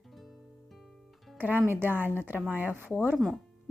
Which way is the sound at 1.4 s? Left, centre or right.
Right.